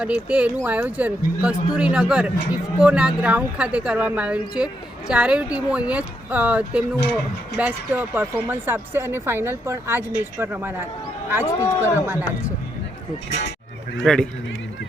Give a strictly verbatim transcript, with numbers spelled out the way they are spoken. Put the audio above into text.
અને તેનું આયોજન કસ્તુરીનગર ઇફકોના ગ્રાઉન્ડ ખાતે કરવામાં આવેલ છે. ચારેય ટીમો અહીંયા જ અ, તેમનું બેસ્ટ પરફોર્મન્સ આપશે અને ફાઇનલ પણ આ જ મેચ પર રમાનાર, આ જ પીચ પર રમાનાર છે. રેડી.